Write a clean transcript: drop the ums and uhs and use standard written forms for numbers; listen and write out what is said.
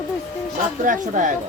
মাত্র 100 টাকা।